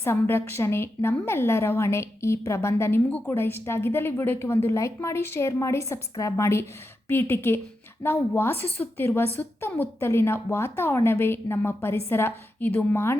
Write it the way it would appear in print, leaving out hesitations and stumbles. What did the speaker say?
ಸಂರಕ್ಷಣೆ ನಮ್ಮೆಲ್ಲರ ಹೊಣೆ. ಈ ಪ್ರಬಂಧ ನಿಮಗೂ ಕೂಡ ಇಷ್ಟ ಆಗಿದ್ದಲ್ಲಿ ವಿಡಿಯೋಕ್ಕೆ ಒಂದು ಲೈಕ್ ಮಾಡಿ, ಶೇರ್ ಮಾಡಿ, ಸಬ್ಸ್ಕ್ರೈಬ್ ಮಾಡಿ. ಪೀಠಿಕೆ. ನಾವು ವಾಸಿಸುತ್ತಿರುವ ಸುತ್ತಮುತ್ತಲಿನ ವಾತಾವರಣವೇ ನಮ್ಮ ಪರಿಸರ. ಇದು ಮಾನವ.